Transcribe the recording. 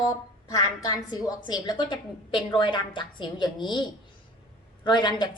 ผ่านการสิวอักเสบแล้วก็จะเป็นรอยดำจากสิวอย่างนี้ รอยดำจาก